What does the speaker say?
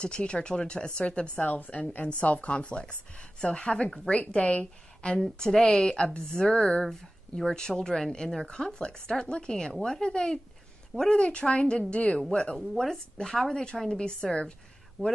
To teach our children to assert themselves and solve conflicts. So have a great day. And today, observe your children in their conflicts. Start looking at what are they trying to do? How are they trying to be served? What